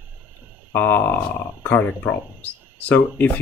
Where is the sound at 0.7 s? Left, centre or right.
Left.